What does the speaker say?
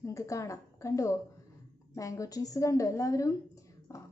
നിങ്ങൾക്ക് കാണാം, കണ്ടോ? മാംഗോ ട്രീസ് കണ്ടോ എല്ലാവരും? ആ.